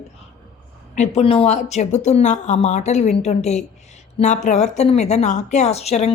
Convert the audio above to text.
ఇప్పుడు నువ్వు చెబుతున్న ఆ మాటలు వింటుంటే నా ప్రవర్తన మీద నాకే ఆశ్చర్యంగా.